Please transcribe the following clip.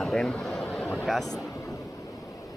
Natin mag-cast.